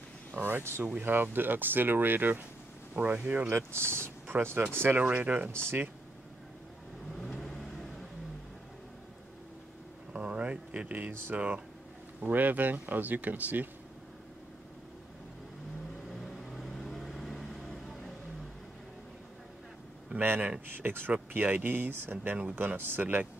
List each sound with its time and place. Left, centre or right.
0.3 s speech: right
7.2 s vehicle: centre
10.1 s a sound: centre
12.2 s speech: right
16.2 s vehicle: centre
20.2 s speech: right